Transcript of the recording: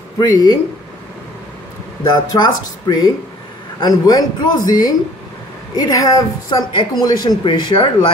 Spring, the thrust spring, and when closing it have some accumulation pressure.